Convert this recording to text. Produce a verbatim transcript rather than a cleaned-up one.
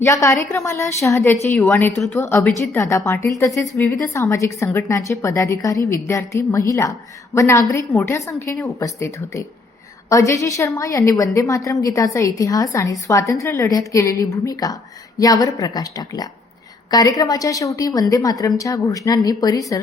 या कार्यक्रमाला शहाद्याचे युवा नेतृत्व अभिजित दादा पाटील तसेच विविध सामाजिक संघटनांचे पदाधिकारी, विद्यार्थी, महिला व नागरिक मोठ्या संख्येने उपस्थित होते. अजयजी शर्मा यांनी वंदे मातरम गीताचा इतिहास आणि स्वातंत्र्य लढ्यात केलेली भूमिका यावर प्रकाश टाकला. कार्यक्रमाच्या शेवटी वंदे मातरमच्या घोषणांनी परिसर.